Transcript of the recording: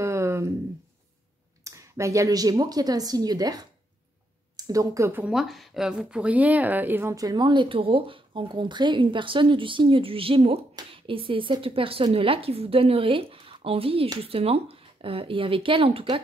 Il y a le Gémeaux qui est un signe d'air. Donc pour moi, vous pourriez éventuellement, les taureaux, rencontrer une personne du signe du Gémeaux. Et c'est cette personne-là qui vous donnerait envie, justement, et avec elle en tout cas,